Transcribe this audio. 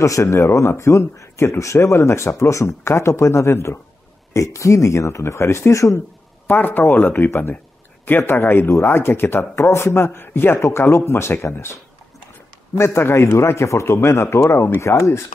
Έδωσε νερό να πιούν και τους έβαλε να ξαπλώσουν κάτω από ένα δέντρο. Εκείνοι για να τον ευχαριστήσουν, πάρ' τα όλα, του είπανε, και τα γαϊδουράκια και τα τρόφιμα για το καλό που μας έκανες. Με τα γαϊδουράκια φορτωμένα τώρα ο Μιχάλης